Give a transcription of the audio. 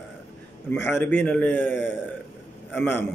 المحاربين اللي أمامه.